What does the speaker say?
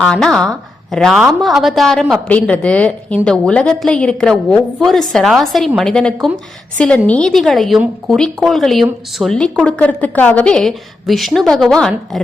ஆனா ராம அவதாரம் அப்படின்றது இந்த உலகத்துல இருக்கிற ஒவ்வொரு சராசரி மனிதனுக்கும் சில நீதிகளையும் குறிக்கோள்களையும் சொல்லிக் கொடுக்கறதுக்காகவே விஷ்ணு பகவான்.